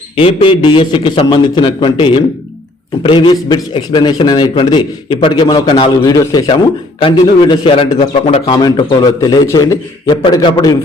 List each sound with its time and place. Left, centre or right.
0.2 s a man's voice: left